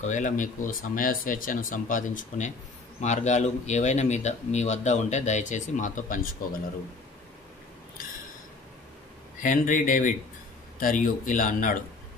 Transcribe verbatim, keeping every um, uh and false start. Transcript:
ఒకవేళ మీకు సమయ స్వేచ్ఛను సంపాదించుకునే మార్గాలు ఏవైనా మీ ద మీ వద్ద ఉంటే దయచేసి మాతో పంచుకోగలరు. హెన్రీ డేవిడ్ థరియూ ఇలా అన్నాడు.